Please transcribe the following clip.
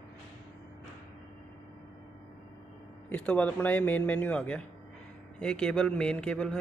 اس توں بعد اپنا ایہہ مین مینیو آ گیا۔ ایہہ کیبل مین کیبل ہے۔